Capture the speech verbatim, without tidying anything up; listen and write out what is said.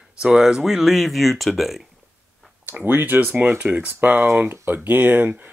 So as we leave you today, we just want to expound again.